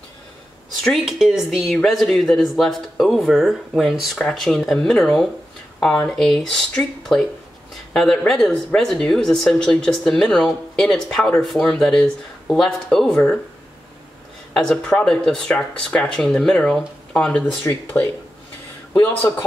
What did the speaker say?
Streak is the residue that is left over when scratching a mineral on a streak plate. Now that residue is essentially just the mineral in its powder form that is left over as a product of scratching the mineral onto the streak plate. We also call